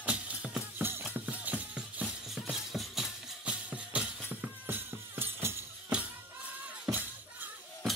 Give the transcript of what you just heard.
(no speech)